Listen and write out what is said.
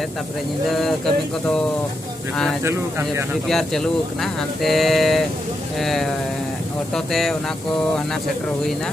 ᱛᱟᱨᱯᱚᱨᱮ ᱧᱤᱫᱟᱹ ᱠᱟᱹᱢᱤ ᱠᱚᱫᱚ ᱯᱨᱤᱯᱮᱭᱟᱨ ᱪᱟᱹᱞᱩ ᱟᱠᱟᱱ ᱜᱮᱭᱟ ᱱᱟᱦᱟᱜ᱾ ᱯᱨᱤᱯᱮᱭᱟᱨ ᱪᱟᱹᱞᱩ ᱟᱠᱟᱱᱟ᱾ ᱦᱟᱱᱛᱮ ᱚᱴᱳ ᱛᱮ ᱚᱱᱟ ᱠᱚ ᱦᱟᱱᱟ ᱥᱮᱴᱮᱨ ᱦᱩᱭᱱᱟ᱾